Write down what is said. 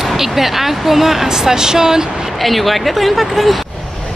Ik ben aangekomen aan het station en nu ga ik de trein pakken.